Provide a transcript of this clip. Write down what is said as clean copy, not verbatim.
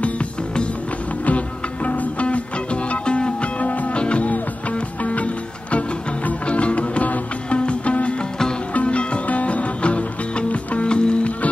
(no speech)